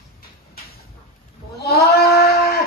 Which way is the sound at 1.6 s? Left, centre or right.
Left.